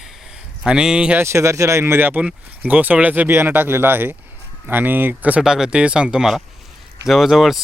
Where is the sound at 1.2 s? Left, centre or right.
Right.